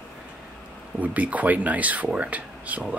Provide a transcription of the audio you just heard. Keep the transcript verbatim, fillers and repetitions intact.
would be quite nice for it. So